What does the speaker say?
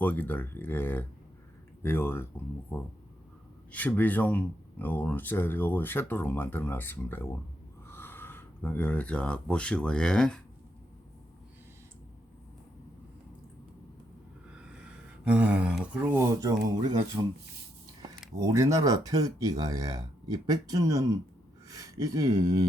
고기들 이래 요 뭐 12종 오늘 요거 세트로 만들어 놨습니다. 요거는 자 보시고 예. 아, 그리고 좀 우리가 좀 우리나라 태극기가 예, 이 100주년 이게.